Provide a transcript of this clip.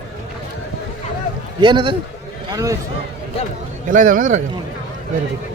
ಏನಿದೆ? ಎಲ್ಲ ಇದಾವೆ ಇದ್ರಾಗ. Very good.